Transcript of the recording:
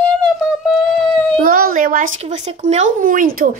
Mamãe. Lola, eu acho que você comeu muito.